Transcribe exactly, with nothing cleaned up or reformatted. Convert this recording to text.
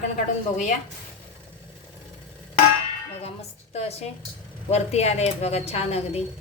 झाकण काढून बघूया. बघा, मस्त असे वरती आले आहेत बघा, छान अगदी.